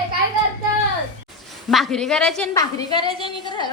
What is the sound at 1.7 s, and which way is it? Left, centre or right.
A woman's voice, centre.